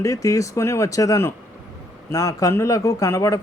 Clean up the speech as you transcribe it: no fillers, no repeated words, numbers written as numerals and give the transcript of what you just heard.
తీసుకుని వచ్చెదను. నా కన్నులకు కనబడ.